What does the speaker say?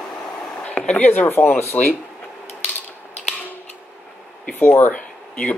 Have you guys ever fallen asleep before you could